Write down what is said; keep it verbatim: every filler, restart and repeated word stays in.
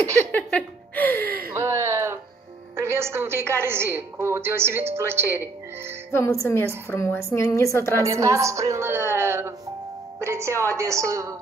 Vă privesc în fiecare zi, cu deosebită plăcere. Vă mulțumesc frumos, ni s-o transmis. Redați prin rețeaua de